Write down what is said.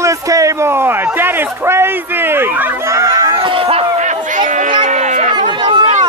Came on. That is crazy.